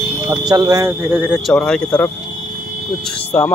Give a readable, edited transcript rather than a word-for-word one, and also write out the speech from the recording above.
अब चल रहे हैं धीरे धीरे चौराहे की तरफ, कुछ सामान।